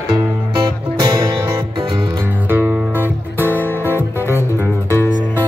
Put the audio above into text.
(no speech)